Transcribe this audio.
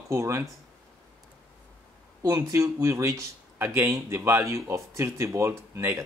Current until we reach again the value of 30 volt negative.